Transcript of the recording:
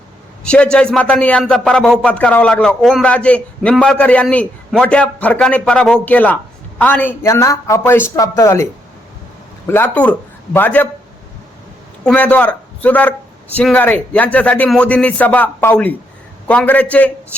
46 मतांनी यांचा पराभव पत्करावा लागला. ओमराजे निंबाळकर यांनी मोठ्या फरकाने पराभव केला आणि यांना अपयश प्राप्त झाले. लातूर भाजप उमेदवार सुधाकर शिंगारे यांच्यासाठी मोदींनी सभा पावली. काँग्रेसचे.